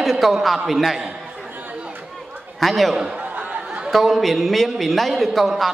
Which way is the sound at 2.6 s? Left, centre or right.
Centre.